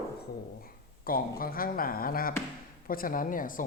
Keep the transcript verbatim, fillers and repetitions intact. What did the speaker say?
โอ้โห กล่องค่อนข้างหนานะครับ เพราะฉะนั้นเนี่ยส่ง